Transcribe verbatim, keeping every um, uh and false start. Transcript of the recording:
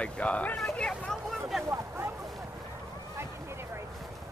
My God. Right here, I can hit it right.